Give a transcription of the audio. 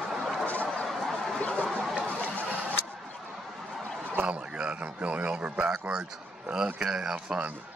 Oh my God, I'm going over backwards. Okay, have fun.